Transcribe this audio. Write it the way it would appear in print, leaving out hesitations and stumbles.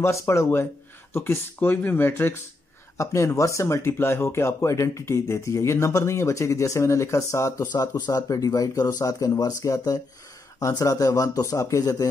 Inverse पड़ा हुआ है, तो कोई भी मैट्रिक्स अपने इनवर्स से मल्टीप्लाई होकर आपको आइडेंटिटी देती है। ये नंबर नहीं है बच्चे की, जैसे मैंने लिखा 7 तो 7 को 7 पे डिवाइड करो, 7 का इनवर्स क्या आता है, आंसर आता है 1, तो आप कह जाते हैं।